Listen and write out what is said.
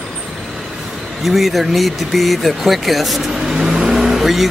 You either need to be the quickest or you